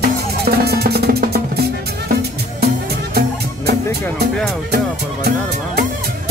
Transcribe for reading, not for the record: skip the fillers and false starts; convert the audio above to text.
Le pican los pies a usted va por bailar, va.